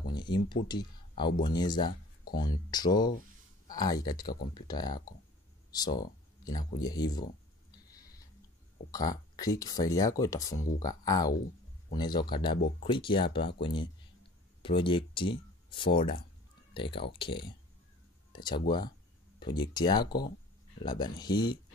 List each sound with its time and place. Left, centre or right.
0.0 s a sound: centre
0.7 s speech: centre
8.9 s speech: centre
20.1 s speech: left
20.8 s speech: centre